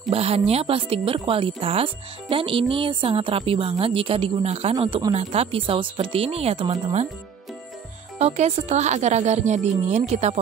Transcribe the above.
Bahannya plastik berkualitas dan ini sangat rapi banget jika digunakan untuk menata pisau seperti ini ya teman-teman. Oke, setelah agar-agarnya dingin, kita